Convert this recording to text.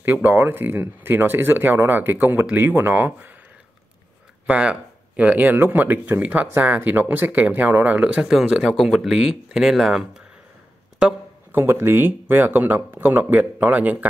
Thì lúc đó thì nó sẽ dựa theo đó là cái công vật lý của nó. Và kiểu như là lúc mà địch chuẩn bị thoát ra thì nó cũng sẽ kèm theo đó là lượng sát thương dựa theo công vật lý. Thế nên là tốc, công vật lý với là công đặc biệt đó là những.